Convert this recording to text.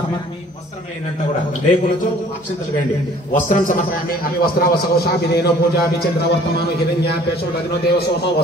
వస్త్రమైనంత కూడా లేకులతో అక్షంతలు వేయండి. వస్త్రం సమర్పయామి. అభి వస్త్ర వసకోశాభినేనో పూజాభి చంద్ర వర్తమాను హిరణ్య పేషో రజనో దేవ సోమ.